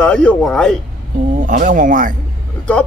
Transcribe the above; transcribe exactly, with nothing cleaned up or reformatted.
Ở với ngoại. Ồ, ở với ông bà ngoại. Có.